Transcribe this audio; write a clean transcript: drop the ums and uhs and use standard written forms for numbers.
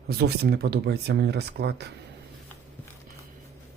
Зовсім не подобається мені розклад.